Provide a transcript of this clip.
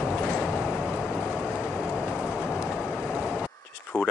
Just pulled